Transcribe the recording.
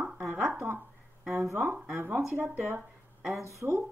Un raton. Un vent, un ventilateur. Un seau.